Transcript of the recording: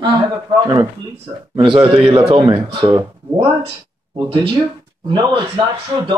I have a problem with Lisa. Men du sa att du gillar Tommy, så. What? Well, did you? No, it's not true.